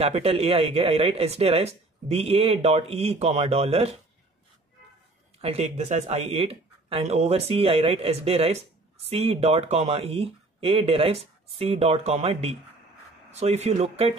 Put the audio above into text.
Capital A I write S derives BA dot E comma dollar. I'll take this as I8, and over C I write S derives C dot comma E, A derives C dot comma D. So if you look at